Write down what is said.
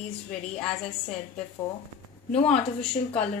Is ready, as I said before. No artificial color.